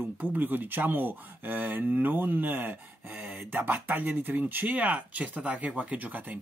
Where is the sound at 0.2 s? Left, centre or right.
Right.